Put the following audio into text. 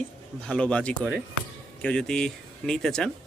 ভালো বাজি করে। কেউ যদি নিতে চান।